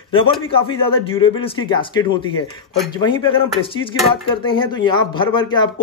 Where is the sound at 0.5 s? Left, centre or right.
Centre.